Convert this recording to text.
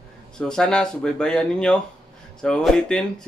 So sana subaybayan ninyo. So ulitin,